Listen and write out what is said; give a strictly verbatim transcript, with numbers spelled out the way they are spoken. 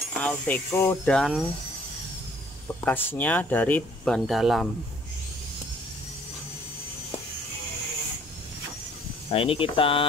Alteco dan bekasnya dari ban dalam. Nah, ini kita